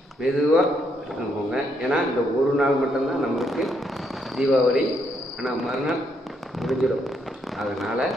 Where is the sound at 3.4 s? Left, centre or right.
Centre.